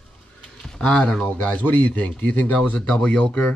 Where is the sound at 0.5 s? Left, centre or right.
Centre.